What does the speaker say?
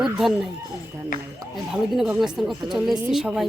উদ্ধার নাই। উদ্ধার নাই। ভালো দিনে গঙ্গা স্নান করতে চলে এসেছি সবাই।